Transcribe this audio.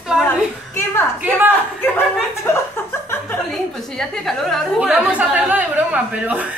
Quema, quema, quema mucho. Jolín, pues si ya hacía calor ahora. Íbamos a hacerlo de broma, pero...